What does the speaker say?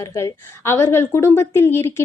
அவர்கள் குடும்பத்தில் இருக்கின்ற.